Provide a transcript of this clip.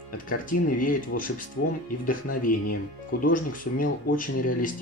От картины веет волшебством и вдохновением. Художник сумел очень реалистично